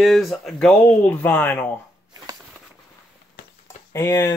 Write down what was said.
Is gold vinyl. And